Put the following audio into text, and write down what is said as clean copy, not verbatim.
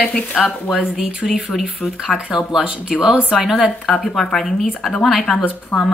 I picked up was the Tutti Frutti Fruit Cocktail Blush Duo. So I know that people are finding these. The one I found was Plum.